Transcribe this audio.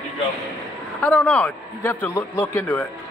I don't know. You'd have to look into it.